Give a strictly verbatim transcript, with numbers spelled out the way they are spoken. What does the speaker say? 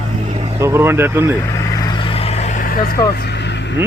Super బండి ఎట్టుంది? చేసుకోవచ్చు. ఉమ్?